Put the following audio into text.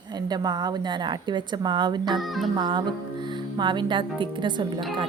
എന്റെ മാവ്, ഞാൻ ആട്ടി വെച്ച മാവിനകത്തുനിന്ന് മാവിന്റെ ആ തിക്നെസ് ഉണ്ടല്ലോ.